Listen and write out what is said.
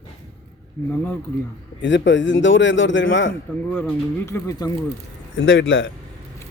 மன்னார்குடியா? இது இப்போ இது இந்த ஊர் எந்த ஊர் தெரியுமா? தங்குவார், அங்கே வீட்டில் போய் தங்குவார். எந்த வீட்டில்?